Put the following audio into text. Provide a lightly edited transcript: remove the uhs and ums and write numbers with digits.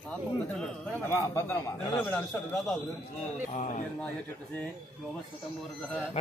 భద్రమా.